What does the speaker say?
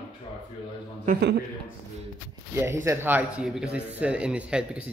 Try a few of those ones that he really wants to do. Yeah, he said hi to you because he said it in his head because he